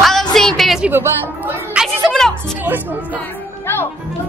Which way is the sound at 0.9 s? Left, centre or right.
Right.